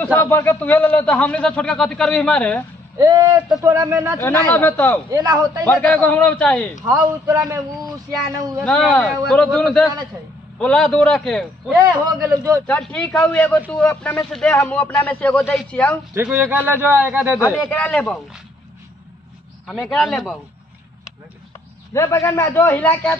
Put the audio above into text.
सब बड़का तू ले ले तो हमने सब छोटका कथी करबी हमारे? ए तो तोरा में ना एना ना भेतौ। एना होतै। बड़का एगो हमरा चाहिए। हां, उ तोरा में उ सियान उ ना, तोरा दुनु देख। बोला दौड़ा के। ए हो गेलो जो, चल ठीक हौ, एगो तू अपना में से दे, हम अपना में से एगो दै छियौ। ठीक हो, एका ले जो, एका दे दे। हम एकरा लेबौ, हम एकरा लेबौ। ले बगल में जो हिला के।